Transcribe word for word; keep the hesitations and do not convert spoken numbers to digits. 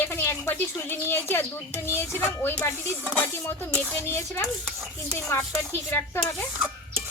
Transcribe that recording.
এখানে এক বাটি সুজি নিয়েছি আর দুধ নিয়েছিলাম, ওই বাটিরই দু বাটি মতো মেপে নিয়েছিলাম, কিন্তু এই মাপটা ঠিক রাখতে হবে।